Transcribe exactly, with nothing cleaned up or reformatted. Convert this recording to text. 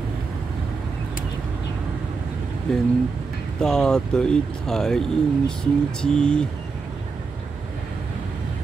很大的一台运输机。